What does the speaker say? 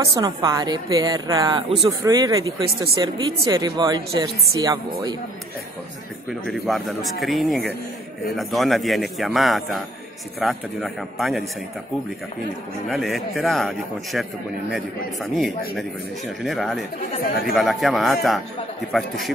Possono fare per usufruire di questo servizio e rivolgersi a voi? Ecco, per quello che riguarda lo screening, la donna viene chiamata, si tratta di una campagna di sanità pubblica, quindi con una lettera di concerto con il medico di famiglia, il medico di medicina generale, arriva la chiamata di partecipare.